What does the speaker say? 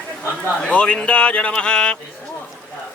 గోవిందాయ నమః.